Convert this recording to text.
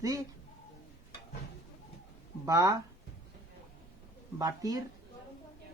বা বাটির।